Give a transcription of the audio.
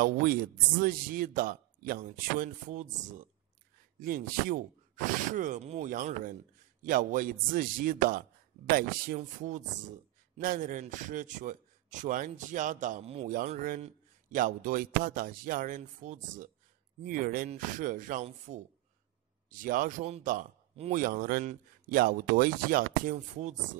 为自己的羊群负责。领袖是牧羊人，要为自己的百姓负责。男人是全家的牧羊人，要对他的家人负责。女人是丈夫家中的牧羊人，要对家庭负责。